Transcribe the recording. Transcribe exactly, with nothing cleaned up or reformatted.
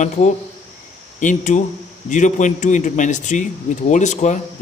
Four into zero point two into minus three with whole square.